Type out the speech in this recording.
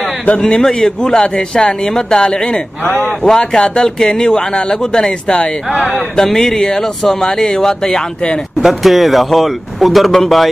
Dadnimo iyo guul aad heshaan iima daalicine, waa kaa dalkeennii wacnaa lagu danaystaaye. Damiir yeelo Soomaaliyay, waa dayacanteene. Dadkeeda hool u darban.